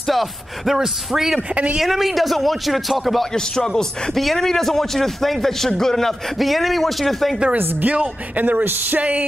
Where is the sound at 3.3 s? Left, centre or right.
Centre.